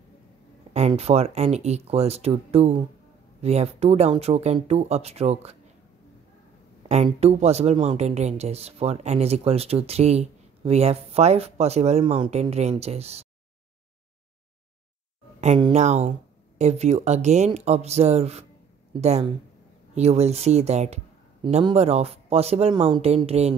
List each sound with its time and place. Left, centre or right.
0.7 s speech: right
6.9 s speech: right
15.4 s speech: right